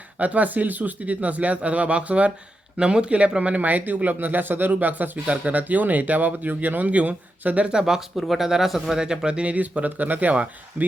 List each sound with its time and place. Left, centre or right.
0.2 s speech: right
7.7 s speech: centre
9.0 s speech: centre